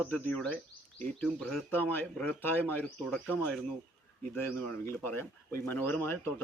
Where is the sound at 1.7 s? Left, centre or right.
Left.